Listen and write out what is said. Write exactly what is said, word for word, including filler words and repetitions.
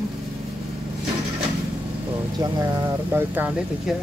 អញ្ចឹងរដូវកាលនេះត្រជាក់។